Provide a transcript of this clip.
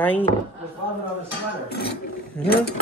Night. There's another sweater.